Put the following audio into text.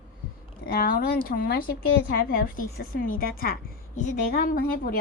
라울은 정말 쉽게 잘 배울 수 있었습니다. 자, 이제 내가 한번 해보렴.